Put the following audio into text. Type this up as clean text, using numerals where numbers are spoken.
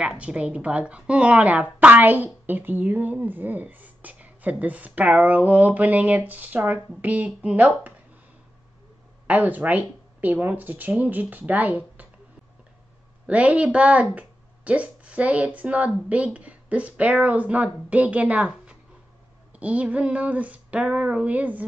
Grouchy Ladybug. Wanna fight? If you insist, said the sparrow, opening its sharp beak. Nope. I was right. He wants to change its diet. Ladybug, just say it's not big. The sparrow's not big enough. Even though the sparrow is